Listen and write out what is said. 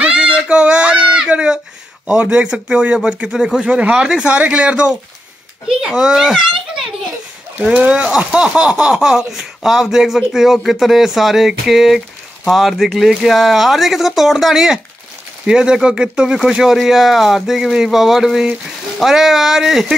खुशी देखो, very good. और देख सकते हो ये बच्चे कितने खुश हो रहे हैं। हार्दिक सारे क्लियर दो। ठीक है, आप देख सकते हो कितने सारे केक हार्दिक लेके आया। हार्दिक इसको तोड़ना नहीं है। ये देखो कितनी भी खुश हो रही है, हार्दिक भी, पवन भी। अरे वेरी।